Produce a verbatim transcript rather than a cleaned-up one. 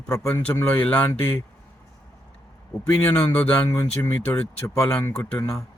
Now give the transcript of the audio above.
ప్రపంచంలో ఎలాంటి ఒపీనియన్ ఉందో దాని గురించి మీతో చెప్పాలనుకుంటున్నా.